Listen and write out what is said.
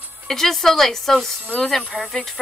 It's just so like so smooth and perfect.